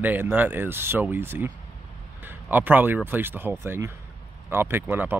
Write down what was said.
Day, and that is so easy. I'll probably replace the whole thing. I'll pick one up on